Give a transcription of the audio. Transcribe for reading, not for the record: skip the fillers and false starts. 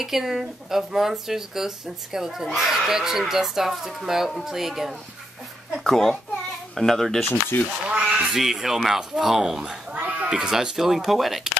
Awaken of monsters, ghosts, and skeletons. Stretch and dust off to come out and play again. Cool. Another addition to the Hellmouth poem, because I was feeling poetic.